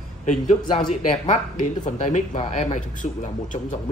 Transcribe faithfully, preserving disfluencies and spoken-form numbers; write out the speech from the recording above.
Hình thức giao diện đẹp mắt đến từ phần tay mic, và em này thực sự là một trong dòng.